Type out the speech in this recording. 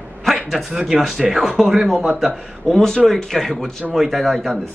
はい、じゃあ続きまして、これもまた面白い機械をご注文いただいたんです。